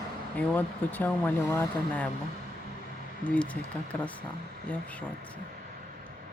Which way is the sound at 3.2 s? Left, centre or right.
Centre.